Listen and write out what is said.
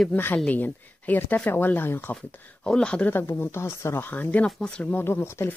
محليا هيرتفع ولا هينخفض؟ هقول لحضرتك بمنتهى الصراحة، عندنا في مصر الموضوع مختلف.